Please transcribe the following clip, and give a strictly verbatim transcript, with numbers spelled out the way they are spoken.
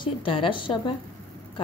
ધારાસભા.